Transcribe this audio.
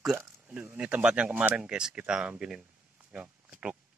Aduh, ini tempat yang kemarin guys kita ambilin. Yo, ketuk.